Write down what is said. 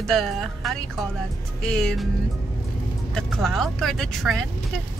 The, how do you call that? The clout or the trend.